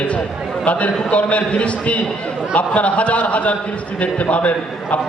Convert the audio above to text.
তাদের কুকর্মের ফিরিস্তি আপনারা হাজার হাজার ফিরিস্তি দেখতে পাবেন।